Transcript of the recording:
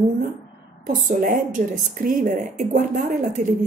Posso leggere, scrivere e guardare la televisione.